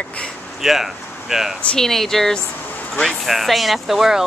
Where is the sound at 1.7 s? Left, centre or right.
Centre.